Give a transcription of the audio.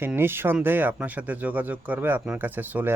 নিঃসন্দেহে আপনার সাথে যোগাযোগ করবে, আপনার কাছে চলে।